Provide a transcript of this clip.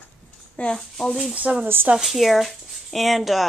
Yeah, I'll leave some of the stuff here, and